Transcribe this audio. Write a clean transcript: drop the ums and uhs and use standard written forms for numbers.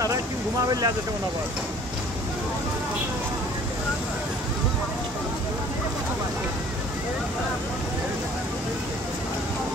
राति घुमाबै लए जेतै ओना पर।